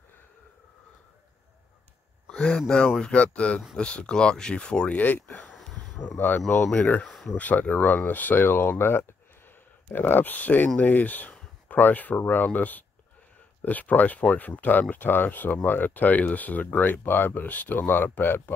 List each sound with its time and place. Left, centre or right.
2.2 s speech: centre
4.9 s speech: left
5.4 s a sound: centre
6.1 s speech: left
6.8 s speech: left
7.1 s a sound: centre
7.3 s speech: left
8.4 s speech: left